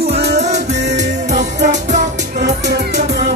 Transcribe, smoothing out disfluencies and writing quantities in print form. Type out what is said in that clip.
Top, top, top, top, top, top.